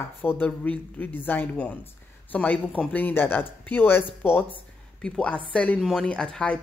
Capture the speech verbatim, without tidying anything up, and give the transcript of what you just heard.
for the re- redesigned ones. Some are even complaining that at P O S spots, people are selling money at high